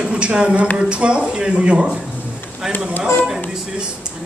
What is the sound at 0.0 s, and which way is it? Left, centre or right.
Speech, centre.